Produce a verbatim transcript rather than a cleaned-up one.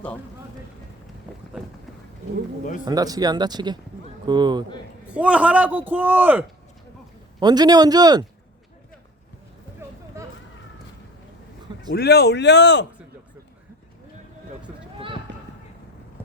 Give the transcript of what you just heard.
어, 갔다 이거. 안 다치게 안 다치게. 그 콜 하라고 콜. 원준이 원준. 올려 올려. 역습 역습. 역습 축구다.